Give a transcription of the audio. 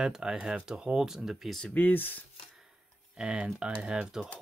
I have the holes in the PCBs, and I have the